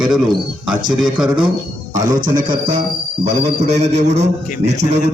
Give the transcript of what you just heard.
పేరులు ఆశ్చర్యకరుడు, ఆలోచనకర్త, బలవంతుడైన దేవుడు, నిత్యుడగు.